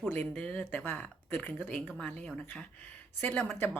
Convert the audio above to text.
พูดเล่นเด้อแต่ว่าเกิดขึ้นกับตัวเองก็มาแล้วนะคะ เสร็จแล้วมันจะ